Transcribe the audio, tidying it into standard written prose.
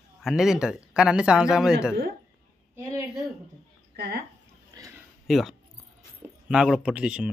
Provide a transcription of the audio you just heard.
అన్నీ తింటుంది కానీ అన్నీ సగం సగమే తింటుంది. కదా. ఇక నాకు కూడా పొట్టు తీసి.